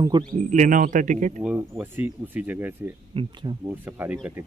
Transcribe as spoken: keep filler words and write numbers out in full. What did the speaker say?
हमको लेना होता है टिकट? वो वसी उसी जगह से। अच्छा। बोट सफारी का टिकट।